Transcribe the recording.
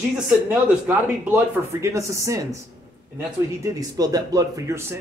Jesus said, no, there's got to be blood for forgiveness of sins. And that's what he did. He spilled that blood for your sins.